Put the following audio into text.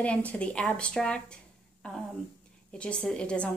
Into the abstract, it doesn't.